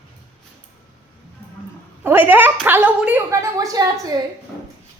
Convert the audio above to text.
ওই দেখ কালো বুড়ি ওখানে বসে আছে।